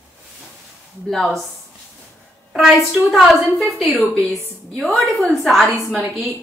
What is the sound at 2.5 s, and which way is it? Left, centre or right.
A woman's voice, centre.